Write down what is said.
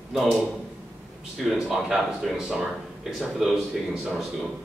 No students on campus during the summer, except for those taking summer school.